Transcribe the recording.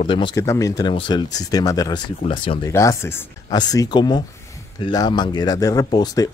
Recordemos que también tenemos el sistema de recirculación de gases, así como la manguera de reposte.